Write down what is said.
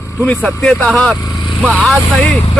तुम्ही सत्तेत आहात, मग आज नाही.